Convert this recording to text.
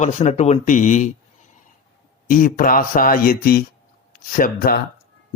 కావలసినటువంటి ఈ ప్రాస, యతి, శబ్ద,